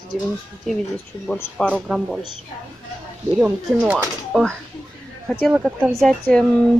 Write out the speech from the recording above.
99, здесь чуть больше, пару грамм больше. Берем киноа. Ой. Хотела как-то взять.